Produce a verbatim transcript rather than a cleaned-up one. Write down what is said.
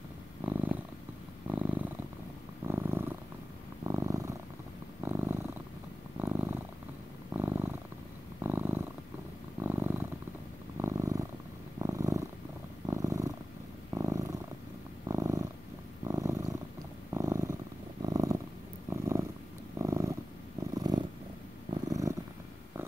(no speech)